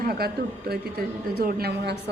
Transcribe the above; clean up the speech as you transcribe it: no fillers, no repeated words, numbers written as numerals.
धागा तुटतोय तिथं तिथं जोडल्यामुळे असं.